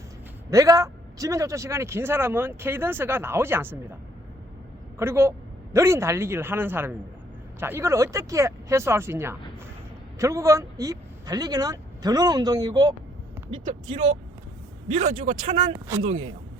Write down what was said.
내가 지면 접촉 시간이 긴 사람은 cadence가 나오지 않습니다. 그리고 느린 달리기를 하는 사람입니다. 자, 이걸 어떻게 해소할 수 있냐? 결국은 이 달리기는 드는 운동이고 밑 뒤로 밀어주고 차는 운동이에요.